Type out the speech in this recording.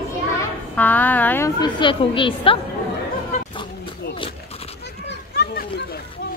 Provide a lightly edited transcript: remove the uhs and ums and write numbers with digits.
아, lionfish에 독이 있어?